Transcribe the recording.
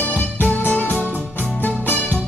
(no speech)